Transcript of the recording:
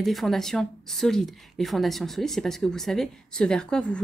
Des fondations solides. Les fondations solides, c'est parce que vous savez ce vers quoi vous